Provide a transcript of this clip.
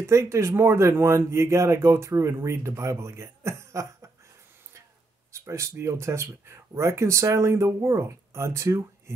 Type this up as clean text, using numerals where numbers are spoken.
Think there's more than one, you got to go through and read the Bible again. Especially the Old Testament. Reconciling the world unto